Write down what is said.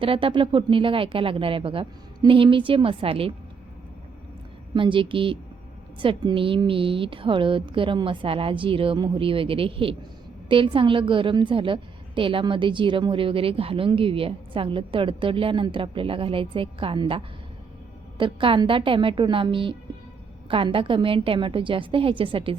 तर आता आपल्या फोडणीला काय काय लागणार आहे बघा. नेहमीचे मसाले म्हणजे की चटणी, मीठ, हळद, गरम मसाला, जिरं, मोहरी वगैरे. हे तेल चांगलं गरम झालं, तेलामध्ये जिरं, मोहरी वगैरे घालून घेऊया. चांगलं तडतडल्यानंतर आपल्याला घालायचं आहे कांदा. तर कांदा टॅमॅटो ना, मी कांदा कमी आणि टॅमॅटो जास्त ह्याच्यासाठीच.